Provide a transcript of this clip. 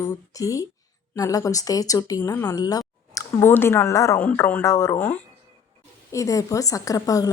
ஊற்றி நல்லா கொஞ்சம் தேய்ச்சி விட்டிங்கன்னா நல்லா பூந்தி நல்லா ரவுண்ட் ரவுண்டாக வரும். இதை இப்போ சர்க்கரை பாகில்.